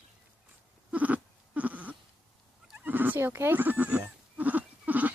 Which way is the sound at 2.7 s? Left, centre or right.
Right.